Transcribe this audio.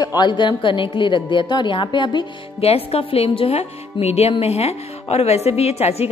Oil गर्म करने के लिए रख दिया था। और यहाँ पे अभी गैस का फ्लेम जो है मीडियम में है। और वैसे भी ये चाची।